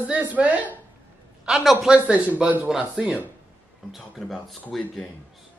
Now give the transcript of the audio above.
Is this, man? I know PlayStation buttons when I see them. I'm talking about Squid Games.